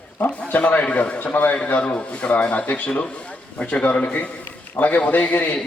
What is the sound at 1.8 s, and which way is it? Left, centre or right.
A man's voice, left.